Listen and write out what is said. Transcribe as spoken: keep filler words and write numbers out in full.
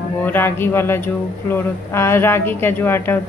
वो रागी वाला जो फ्लोर, रागी का जो आटा होता।